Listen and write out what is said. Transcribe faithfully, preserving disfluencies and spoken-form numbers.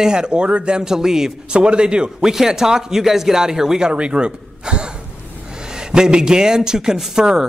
Had ordered them to leave. So what do they do? We can't talk. You guys get out of here. We got to regroup. They began to confer.